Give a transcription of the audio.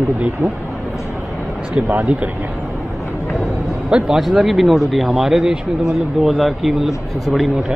को देख लूँ, इसके बाद ही करेंगे। भाई 5000 की भी नोट होती है हमारे देश में, तो मतलब 2000 की मतलब सबसे बड़ी नोट है।